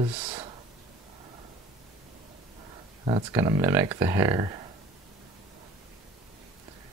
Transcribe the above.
That's going to mimic the hair.